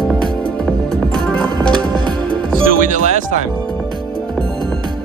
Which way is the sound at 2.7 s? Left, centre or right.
Right.